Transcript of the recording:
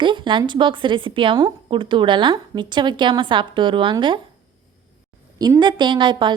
Lunch box ரெசிபியாகவும் கொடுத்து விடலாம். மிச்சம் வைக்காமல் சாப்பிட்டு வருவாங்க. இந்த தேங்காய் பால்.